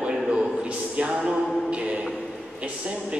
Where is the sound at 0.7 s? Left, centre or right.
Right.